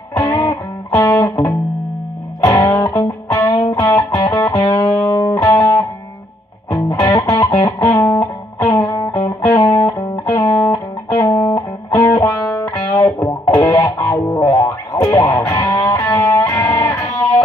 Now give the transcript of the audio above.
(no speech)